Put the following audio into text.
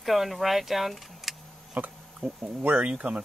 Going right down. Okay. Where are you coming